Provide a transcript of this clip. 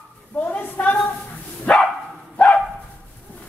Bonus tunnel.